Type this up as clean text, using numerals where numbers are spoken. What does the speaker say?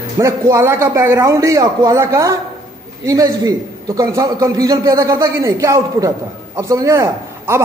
मतलब कोआला का बैकग्राउंड ही और कोआला का इमेज भी, तो कंफ्यूजन पैदा करता कि नहीं, क्या आउटपुट आता? अब समझ में आया? अब।